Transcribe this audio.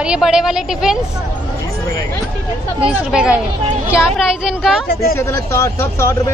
और ये बड़े वाले टिफिन 20 रुपए का है। क्या प्राइस है इनका? 60, सब 60 रुपए।